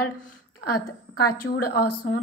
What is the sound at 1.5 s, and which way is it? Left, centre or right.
Speech, left.